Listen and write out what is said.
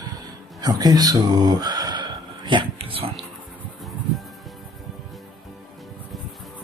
Okay, so yeah, this one.